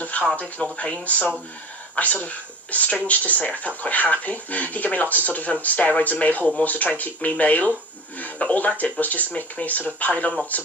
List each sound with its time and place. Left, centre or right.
0.7 s speech: left